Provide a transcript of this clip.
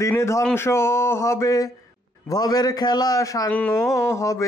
দিন ধ্বংস হবে, ভবের খেলা সাঙ্গ হবে।